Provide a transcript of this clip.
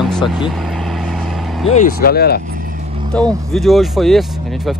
Isso aqui. E é isso, galera. Então, o vídeo hoje foi esse. A gente vai